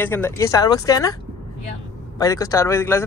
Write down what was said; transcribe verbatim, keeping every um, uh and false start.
इसके अंदर। ये स्टारबक्स का है ना भाई, देखो स्टारबक्स गिलास।